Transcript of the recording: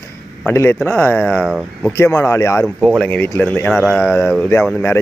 வண்டியில் ஏற்றுனா முக்கியமான ஆள் யாரும் போகலை எங்கள் வீட்டிலேருந்து. ஏன்னா உதயா வந்து மேரேஜ்.